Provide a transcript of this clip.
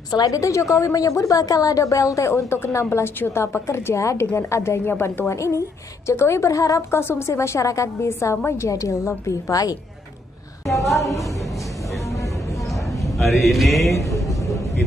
Selain itu, Jokowi menyebut bakal ada BLT untuk 16 juta pekerja. Dengan adanya bantuan ini, Jokowi berharap konsumsi masyarakat bisa menjadi lebih baik. Hari ini.